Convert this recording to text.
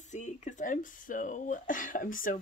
See, because I'm so